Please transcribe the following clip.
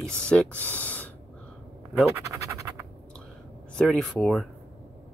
6. Nope. 34.